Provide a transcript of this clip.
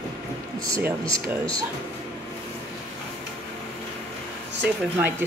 Let's see how this goes. See if we've made this.